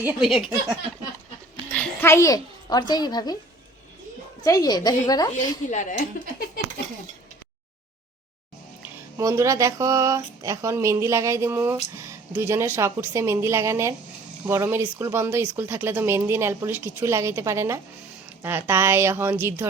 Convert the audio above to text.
खाइए और चाहिए भाभी, चाहिए दही बड़ा। यही खिला रहा है। বন্ধুরা দেখো, এখন মেহেন্দি লাগাই দিমু। দুজনের শখ উঠছে মেহেন্দি লাগানোর। বড় মেয়ের স্কুল বন্ধ, স্কুল থাকলে তো মেহেন্দি নেল পলিশ কিছু লাগাইতে পারে না, তাই এখন জিদ।